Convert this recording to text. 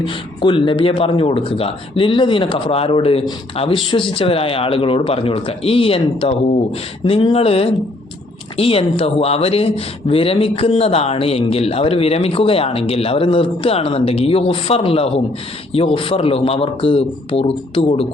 കുൽ, നബിയെ പറഞ്ഞു കൊടുക്കുക, ലില്ലദീന കഫറു, ആരോട്? അവിശ്വസിച്ചവരായ ആളുകളോട് പറഞ്ഞു കൊടുക്കുക. ഈ എൻതഹു, നിങ്ങൾ ഈ എൻതഹു, അവർ വിരമിക്കുന്നതാണ് എങ്കിൽ, അവർ വിരമിക്കുകയാണെങ്കിൽ, അവർ നിർത്തുകയാണെന്നുണ്ടെങ്കിൽ, യുഗ്ഫർ ലഹും, അവർക്ക് പുറത്തു കൊടുക്കും.